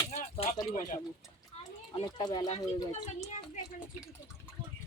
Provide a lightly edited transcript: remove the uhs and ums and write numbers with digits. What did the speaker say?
তরকারি বসাবো, অনেকটা বেলা হয়ে গেছে।